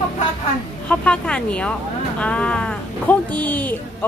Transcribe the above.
허파칸. 허파칸이요? 아, 고기.